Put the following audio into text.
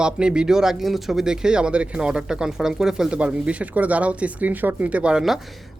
আপনি ভিডিওর আগে কিন্তু ছবি দেখেই আমাদের এখানে অর্ডারটা কনফার্ম করে ফেলতে পারবেন। বিশেষ করে যারা হচ্ছে স্ক্রিনশট নিতে পারেন না,